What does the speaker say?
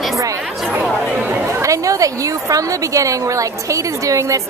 It's magical. And I know that you, from the beginning, were like, Tate is doing this.